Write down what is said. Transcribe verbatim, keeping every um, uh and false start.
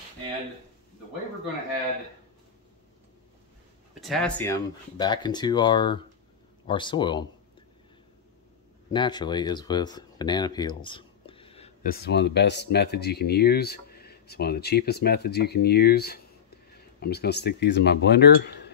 And the way we're gonna add potassium back into our, our soil naturally is with banana peels. This is one of the best methods you can use. It's one of the cheapest methods you can use. I'm just gonna stick these in my blender.